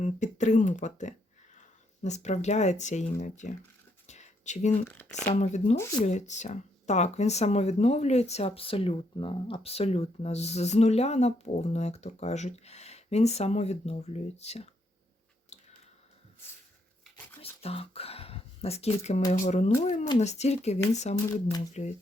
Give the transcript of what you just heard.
Підтримувати. Не справляється іноді. Чи він самовідновлюється? Так, він самовідновлюється абсолютно, абсолютно. З нуля на повну, як то кажуть. Він самовідновлюється. Ось так. Наскільки ми його руйнуємо, настільки він самовідновлюється.